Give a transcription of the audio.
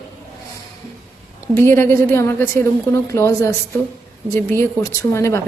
বিয়ের আগে যদি আমার কাছে এরকম কোনো ক্লজ আসতো যে বিয়ে করছো মানে বাপের।